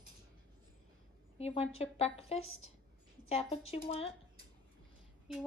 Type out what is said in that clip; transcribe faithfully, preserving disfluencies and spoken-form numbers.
You want your breakfast? Is that what you want? You